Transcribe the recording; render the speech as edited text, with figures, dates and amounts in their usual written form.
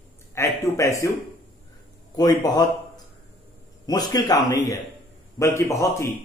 active passive कोई बहुत मुश्किल काम नहीं है, बल्कि बहुत ही